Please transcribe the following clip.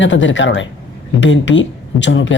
নেতাদের কারণে বিএনপির জনপ্রিয়তা।